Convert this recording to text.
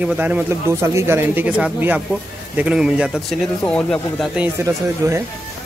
बता रहे हैं, मतलब 2 साल की गारंटी के साथ भी आपको देखने को मिल जाता है। तो चलिए दोस्तों और भी आपको बताते हैं इस तरह से जो है।